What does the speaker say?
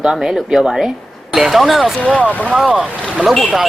သွားမယ်လို့ပြောပါတယ် ။ကျောင်းထဲတော့ဆိုတော့ပထမတော့မလုပ်ဖို့တား။